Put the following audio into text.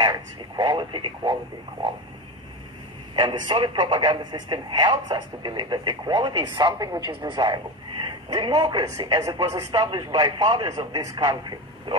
Merits. Equality, equality, equality. And the Soviet propaganda system helps us to believe that equality is something which is desirable. Democracy, as it was established by fathers of this country,